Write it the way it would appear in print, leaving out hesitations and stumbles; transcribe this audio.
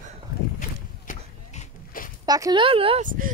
Fait que là,